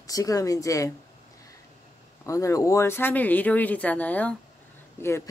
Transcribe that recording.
지금 이제 오늘 5월 3일 일요일이잖아요. 이게.